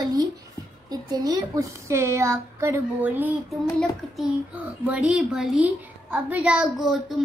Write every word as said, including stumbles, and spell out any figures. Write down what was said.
तितली उससे आकर बोली, तुम लगती बड़ी भली, अब जागो तुम।